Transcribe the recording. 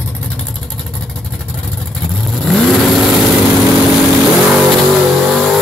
(no speech)